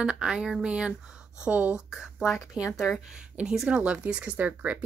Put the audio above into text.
Iron Man, Hulk, Black Panther, and he's gonna love these because they're grippy.